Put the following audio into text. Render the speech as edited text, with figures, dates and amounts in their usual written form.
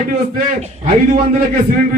వస్తే 500కే సిలిండర్.